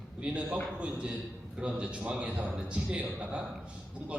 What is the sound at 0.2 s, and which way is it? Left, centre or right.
A man's voice, centre.